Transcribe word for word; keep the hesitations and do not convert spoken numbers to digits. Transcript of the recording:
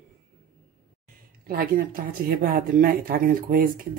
العجينة بتاعتي هي بعد ما اتعجنت كويس جدا.